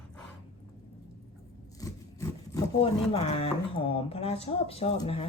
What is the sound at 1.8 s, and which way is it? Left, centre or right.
Speech, centre.